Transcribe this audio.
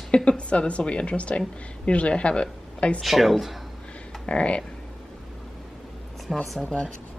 too, so this will be interesting. Usually I have it ice cold. Chilled. All right. It smells so good.